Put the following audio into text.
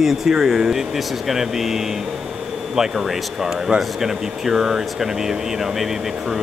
The interior. This is going to be like a race car. Right. This is going to be pure. It's going to be, you know, maybe a bit crude.